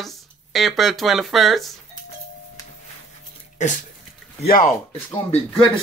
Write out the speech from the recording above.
April 21st. It's gonna be good.